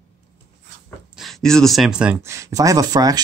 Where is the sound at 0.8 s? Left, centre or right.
Centre.